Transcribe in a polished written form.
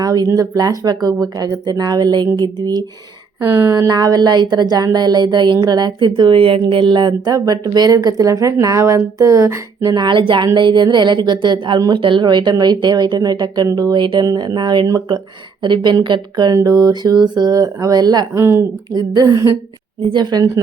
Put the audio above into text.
ನಾವು ಹಿಂದೆ flash back ಹೋಗ್ಬೇಕಾಗುತ್ತೆ, ನಾವೆಲ್ಲ ಹೆಂಗಿದ್ವಿ, ನಾವೆಲ್ಲ ಈ ಥರ ಜಾಂಡ ಎಲ್ಲ ಇದ್ದಾಗ ಹೆಂಗೆ ರೆಡಿ ಆಗ್ತಿದ್ವು, ಹೆಂಗೆಲ್ಲ ಅಂತ. ಬಟ್ ಬೇರೆಯವ್ರಿಗೆ ಗೊತ್ತಿಲ್ಲ ಫ್ರೆಂಡ್ಸ್, ನಾವಂತೂ ಇನ್ನು ನಾಳೆ ಜಾಂಡ ಇದೆ ಅಂದರೆ ಎಲ್ಲರಿಗೂ ಗೊತ್ತಿರುತ್ತೆ. ಆಲ್ಮೋಸ್ಟ್ ಎಲ್ಲರೂ white and ವೈಟೇ, white and white ಹಾಕ್ಕೊಂಡು, ವೈಟ್ ಆ್ಯಂಡ್ ನಾವು ಹೆಣ್ಮಕ್ಳು ರಿಬ್ಬನ್ ಕಟ್ಕೊಂಡು, ಶೂಸು ಅವೆಲ್ಲ ಇದ್ದು ನಿಜ ಫ್ರೆಂಡ್ಸ್.